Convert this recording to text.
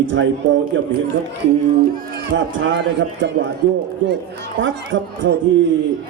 ชัยปอเอี่ยมเฮงครับดู ภาพช้านะครับ จังหวะโยกโยกปักครับเข้าที่